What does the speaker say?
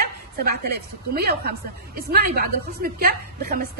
7605. اسمعي بعد الخصم بكام؟ ب